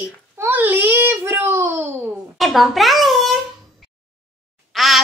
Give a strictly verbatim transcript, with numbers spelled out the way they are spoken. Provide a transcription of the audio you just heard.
Um livro! É bom pra ler. A